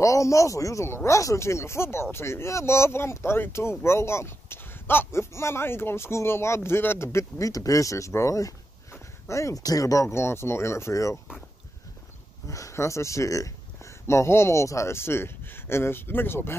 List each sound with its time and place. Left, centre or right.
0.0 s speech: left
12.4 s speech: left